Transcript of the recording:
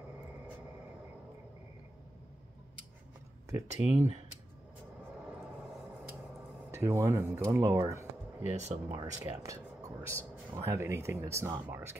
15, 2, 1, and going lower. Yes, I'm Mars capped, of course. I don't have anything that's not Mars capped.